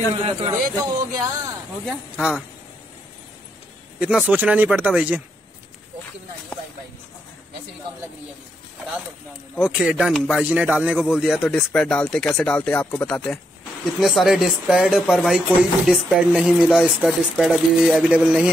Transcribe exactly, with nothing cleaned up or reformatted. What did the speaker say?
ये तो हो गया, हो गया। हाँ, इतना सोचना नहीं पड़ता भाई जी। ओके बनानी है भाई, भाई वैसे भी कम लग रही है अभी, डाल दो। ओके डन, भाई जी ने डालने को बोल दिया तो डिस्क पैड डालते कैसे डालते आपको बताते हैं। इतने सारे डिस्क पैड पर भाई कोई भी डिस्क पैड नहीं मिला, इसका डिस्क पैड अभी अवेलेबल नहीं है।